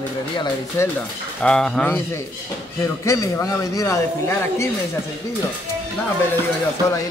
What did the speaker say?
Librería La Griselda. Ajá. Me dice, ¿pero qué? Me dice, van a venir a desfilar aquí, me dice, a Silvillo. No, me le digo yo, solo ahí.